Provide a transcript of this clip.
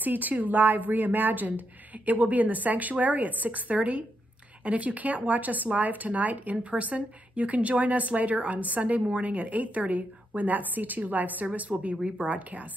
C2 Live Reimagined. It will be in the sanctuary at 6:30. And if you can't watch us live tonight in person, you can join us later on Sunday morning at 8:30 when that C2 Live service will be rebroadcast.